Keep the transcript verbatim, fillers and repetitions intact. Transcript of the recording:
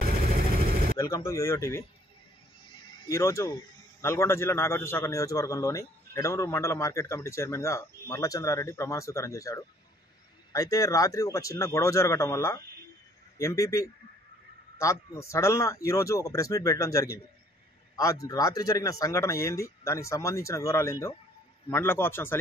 Welcome to YoYo T V. ఈరోజు నల్గొండ జిల్లా నాగార్జున సాగర్ నియోజకవర్గంలోని నిడమనూరు మండల మార్కెట్ కమిటీ చైర్మన్గా మర్ల చంద్రారెడ్డి ప్రమాణ స్వీకారం చేశాడు. అయితే రాత్రి ఒక చిన్న గొడవ జరగటం వల్ల ఎంపీపీ తా సడన్గా ఈరోజు ఒక ప్రెస్ మీట్ పెట్టడం జరిగింది. ఆ రాత్రి జరిగిన సంఘటన ఏంది, దానికి సంబంధించిన వివరాలు ఏందో మండల కోఆప్షన్.